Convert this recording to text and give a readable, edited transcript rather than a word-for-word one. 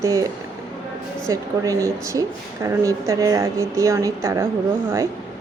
Set করে নিচ্ছি, কারণ ইফতারের আগে দিয়ে অনেক তাড়াহুড়ো হয়।